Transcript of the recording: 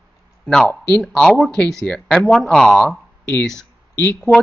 Now, in our case here, M1R is equal